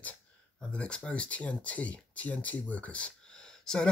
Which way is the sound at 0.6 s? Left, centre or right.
Centre.